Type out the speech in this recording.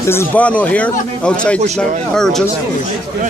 This is Bono here, outside Origins.